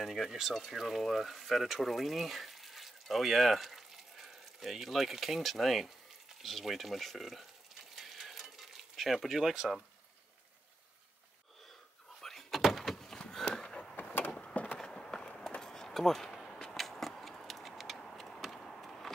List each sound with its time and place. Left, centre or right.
0.0 s speech: centre
7.9 s stir: centre
12.2 s door: centre
14.5 s a sound: left
14.8 s run: centre
17.9 s a sound: centre